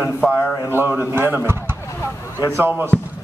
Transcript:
And fire and load at the enemy. It's almost